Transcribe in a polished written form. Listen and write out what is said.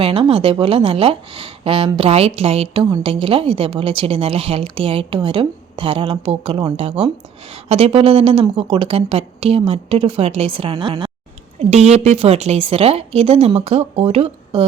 വേണം. അതേപോലെ നല്ല ബ്രൈറ്റ് ലൈറ്റും ഉണ്ടെങ്കിൽ ഇതേപോലെ ചെടി നല്ല ഹെൽത്തി ആയിട്ട് വരും, ധാരാളം പൂക്കളും ഉണ്ടാകും. അതേപോലെ തന്നെ നമുക്ക് കൊടുക്കാൻ പറ്റിയ മറ്റൊരു ഫെർട്ടിലൈസറാണ് DAP fertiliser. ഇത് നമുക്ക് ഒരു